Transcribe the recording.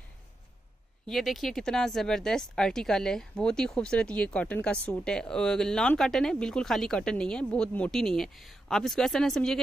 ये देखिए कितना ज़बरदस्त आर्टिकल है, बहुत ही खूबसूरत ये कॉटन का सूट है। लॉन कॉटन है, बिल्कुल खाली कॉटन नहीं है, बहुत मोटी नहीं है। आप इसको ऐसा ना समझिएगा।